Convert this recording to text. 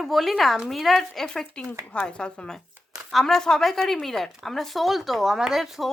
বলি না, mirror affecting হয় সবসময়। আমরা সবাইকারই মিরর, আমরা সোল তো, আমাদের সোল।